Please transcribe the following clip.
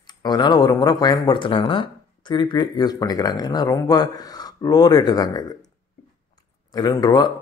அதனால் ஒரு முறை பயன்படுத்துனாங்கன்னா திருப்பி யூஸ் பண்ணிக்கிறாங்க. ஏன்னா ரொம்ப லோ ரேட்டு தாங்க இது, 2 ரூபா.